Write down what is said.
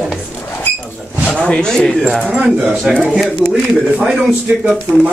Appreciate that. Conduct, I can't believe it. If I don't stick up for my